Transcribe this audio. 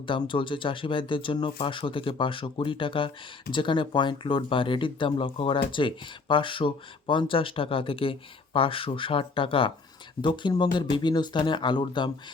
দাম চলছে চাষি ভাইদের জন্য 500 থেকে 520 টাকা, যেখানে পয়েন্ট লোড বা রেডির দাম লক্ষ্য করা যাচ্ছে 550 টাকা থেকে 560 টাকা। দক্ষিণবঙ্গের বিভিন্ন স্থানে আলুর দাম।